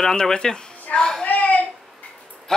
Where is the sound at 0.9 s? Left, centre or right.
Centre.